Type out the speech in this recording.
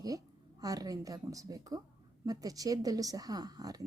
6ರಿಂದ ಗುಣಿಸಬೇಕು ಮತ್ತು ಛೇದದಲ್ಲೂ ಸಹ 6ರಿಂದ.